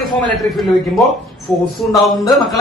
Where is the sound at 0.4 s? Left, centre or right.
Centre.